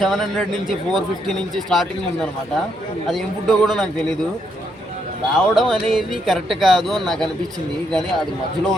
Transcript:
700 నుంచి 450 నుంచి స్టార్టింగ్ ఉందన్నమాట. అది ఏం ఫుడ్డో కూడా నాకు తెలీదు. రావడం అనేది కరెక్ట్ కాదు అని నాకు అనిపించింది. కానీ అది మధ్యలో.